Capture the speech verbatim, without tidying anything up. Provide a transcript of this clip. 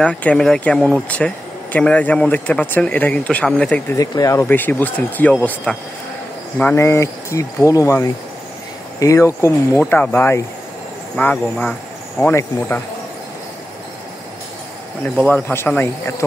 ক্যামেরায় কেমন উঠছে, ক্যামেরায় যেমন দেখতে পাচ্ছেন, এটা কিন্তু সামনে থেকে দেখলে আরো বেশি বুঝতেন কি অবস্থা। মানে কি বলুম আমি, এইরকম মোটা ভাই, মা গো মা, অনেক মোটা, মানে বলার ভাষা নাই এত।